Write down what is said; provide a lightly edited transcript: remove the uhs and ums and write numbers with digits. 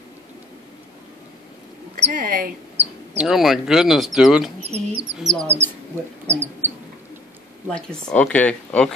Okay. Oh my goodness, dude. He loves whipped cream. Like his... Okay.